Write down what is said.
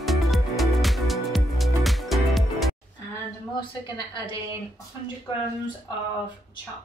And I'm also going to add in 100 grams of chopped